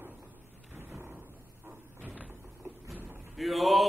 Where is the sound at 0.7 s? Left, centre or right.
Right.